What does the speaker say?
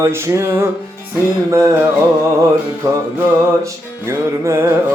Yaşı silme arkadaş, görme.